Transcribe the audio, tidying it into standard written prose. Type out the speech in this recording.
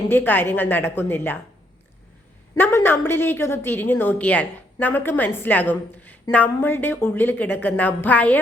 എന്റെ കാര്യങ്ങൾ നടക്കുന്നില്ല. നമ്മൾ നമ്മളിലേക്കൊന്ന് തിരിഞ്ഞു നോക്കിയാൽ നമുക്ക് മനസ്സിലാകും, നമ്മളുടെ ഉള്ളിൽ കിടക്കുന്ന ഭയം.